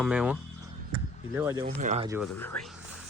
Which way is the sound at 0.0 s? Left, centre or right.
Centre.